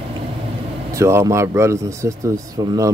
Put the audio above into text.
To all my brothers and sisters from another